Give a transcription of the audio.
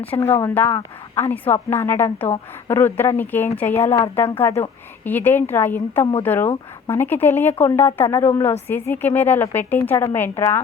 టెన్షన్గా ఉందా అని స్వప్న అనడంతో రుద్ర నీకేం చెయ్యాలో అర్థం కాదు. ఇదేంట్రా ఇంత ముదురు, మనకి తెలియకుండా తన రూమ్లో సీసీ కెమెరాలు పెట్టించడం ఏంట్రా?